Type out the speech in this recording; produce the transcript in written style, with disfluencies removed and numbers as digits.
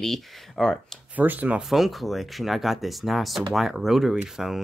Alright, first in my phone collection, I got this nice white rotary phone.